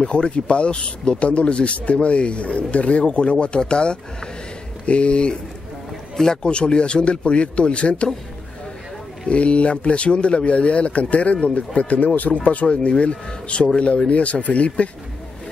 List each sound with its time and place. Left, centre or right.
0.0 s speech: left
6.1 s speech: centre
6.4 s speech: left
9.3 s speech: left
12.6 s speech: left